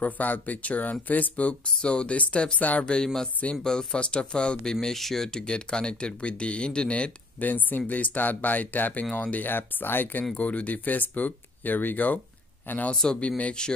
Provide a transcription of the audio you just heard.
profile picture on Facebook. So the steps are very much simple. First of all, be make sure to get connected with the internet. Then simply start by tapping on the apps icon, go to the Facebook. Here we go. And also be make sure